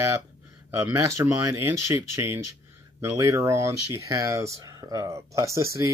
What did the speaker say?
Mastermind, and Shapechange. Then later on, she has Plasticity.